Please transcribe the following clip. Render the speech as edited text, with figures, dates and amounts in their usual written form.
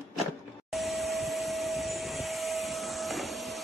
(no speech)